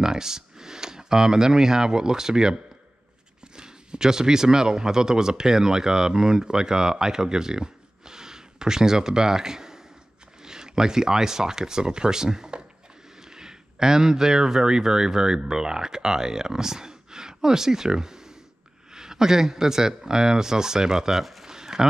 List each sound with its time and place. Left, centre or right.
0.0 s speech: centre
21.2 s speech: centre
21.5 s a sound: centre